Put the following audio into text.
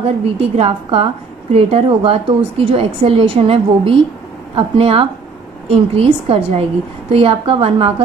अगर VT graph का greater होगा तो उसकी जो एक्सेलरेशन है वो भी अपने आप इंक्रीज कर जाएगी। तो ये आपका 1 मार्कर।